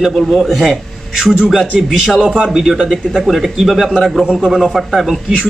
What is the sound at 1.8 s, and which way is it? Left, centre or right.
Speech, centre.